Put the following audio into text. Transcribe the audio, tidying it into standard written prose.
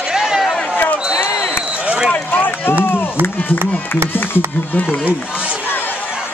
The defense wraps him up. The reception from number 8.